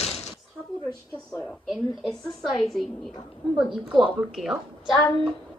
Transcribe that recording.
사부를 시켰어요. S 사이즈입니다. 한번 입고 와볼게요. 짠!